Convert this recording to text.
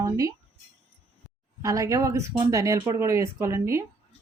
అలాగే ఒక స్పూన్ ధనియాల పొడి కూడా వేసుకోవాలండి.